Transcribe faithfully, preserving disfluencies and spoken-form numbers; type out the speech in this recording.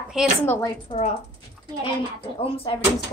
Pants and the lights were off. Yeah, and almost everything's.